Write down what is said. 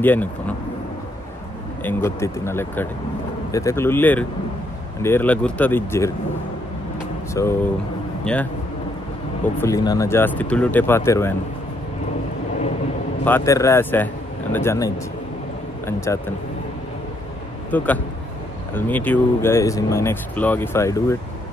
Indian ಇಪ್ಪುನು ಹೆಂಗೆ ಗೊತ್ತಿತ್ತು ಲೆಕ್ಕಡೆ ಬೇತೆಕಲು ಉಲ್ಲೇರು and ಏರ್ಲ ಗುರ್ತದ ಇಜ್ಜೇರು. So yeah, hopefully ನನ್ನ ಜಾಸ್ತಿ ತುಳುಟೆ ಪಾತೆರುವೇನು ಪಾತೆರ್ರ ಆಸೆ ಅಂಡ ಜನ ಇಜ್ಜಿ ಅಂಚಾತನ ತೂಕ. I'll meet you guys in my next vlog if I do it.